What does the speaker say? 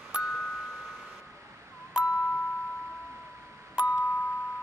(no speech)